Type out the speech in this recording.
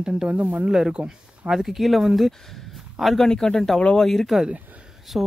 Content வந்து மண்ணில் இருக்கும். அதுக்கு கீழே வந்து ஆர்கானிக் கண்டென்ட் அவ்வளோவா இருக்காது. ஸோ.